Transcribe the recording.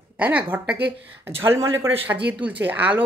তাই না? ঘরটাকে ঝলমলে করে সাজিয়ে তুলছে, আলো।